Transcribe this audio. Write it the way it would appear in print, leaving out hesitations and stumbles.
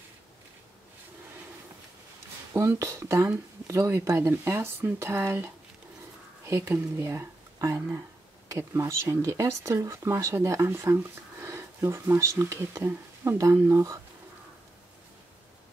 Und dann, so wie bei dem ersten Teil, häkeln wir eine Kettmasche in die erste Luftmasche der Anfang Luftmaschenkette und dann noch.